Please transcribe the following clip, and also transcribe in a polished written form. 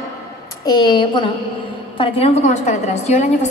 Bueno, para tirar un poco más para atrás, yo el año pasado